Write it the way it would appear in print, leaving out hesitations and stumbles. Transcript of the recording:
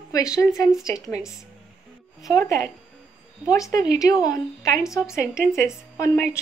Questions and statements. For that, watch the video on kinds of sentences on my